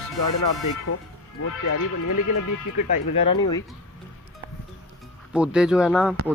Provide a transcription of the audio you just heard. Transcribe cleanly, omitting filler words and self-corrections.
Garden आप देखो बहुत प्यारी बनी है, लेकिन अभी इसकी कटाई वगैरह नहीं हुई। पौधे जो है ना,